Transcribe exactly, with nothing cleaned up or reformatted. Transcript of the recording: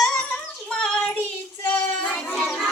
माडीचं.